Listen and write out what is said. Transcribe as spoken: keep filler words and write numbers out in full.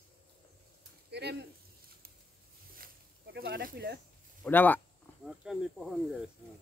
Kirim. Udah Pak, ada pila. Udah, Pak. Makan di pohon guys.